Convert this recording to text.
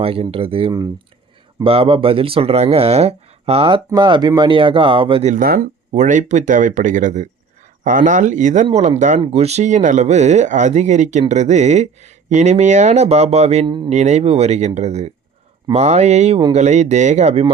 ஆகின்றது. பாபா பதில் சொல்கிறாங்க, ஆத்மா அபிமானியாக ஆவதில்தான் உழைப்பு தேவைப்படுகிறது. ஆனால் இதன் மூலம்தான் குஷியின் அளவு அதிகரிக்கின்றது. இனிமையான பாபாவின் நினைவு வருகின்றது. மாயை உங்களை தேக அபிமான.